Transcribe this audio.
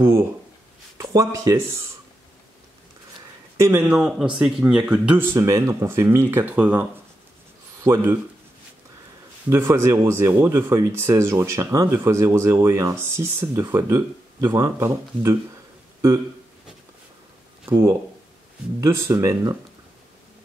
Pour 3 pièces. Et maintenant, on sait qu'il n'y a que 2 semaines, donc on fait 1080 fois 2. 2 fois 0, 0, 2 fois 8, 16, je retiens 1, 2 fois 0, 0 et 1, 6, 2 fois 2, 2 fois 1, pardon, 2, E pour 2 semaines.